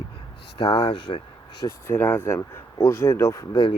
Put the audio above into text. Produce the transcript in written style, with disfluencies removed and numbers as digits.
Starzy, wszyscy razem. U Żydów byli.